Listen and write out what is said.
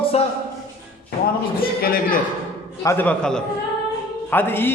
Yoksa puanımız düşük gelebilir. Hadi bakalım. Hadi iyi.